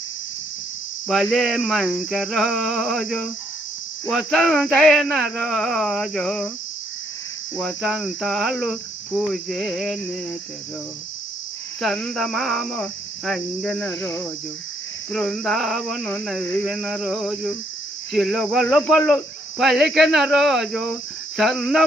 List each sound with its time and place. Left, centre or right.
1.0 s speech: centre
7.5 s speech: centre
9.6 s a sound: centre
11.8 s speech: centre
15.1 s speech: centre
16.0 s a sound: centre
16.7 s speech: centre